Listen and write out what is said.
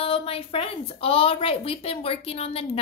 Hello, my friends. All right, we've been working on the